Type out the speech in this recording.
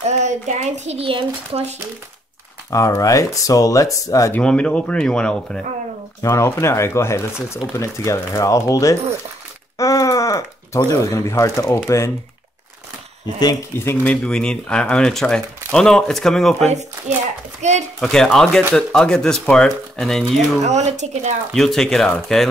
DanTDM's plushie. All right, so let's. Do you want me to open it or you want to open it? I don't know. You want to open it? All right, go ahead. Let's open it together. Here, I'll hold it. Told you it was going to be hard to open. You think maybe we need? I'm going to try. Oh no, it's coming open. Yeah, it's good. Okay, I'll get this part, and then you. I want to take it out. You'll take it out. Okay.